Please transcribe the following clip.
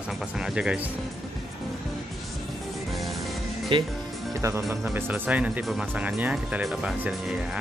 Pasang-pasang aja guys. Oke, kita tonton sampai selesai nanti pemasangannya, kita lihat apa hasilnya ya.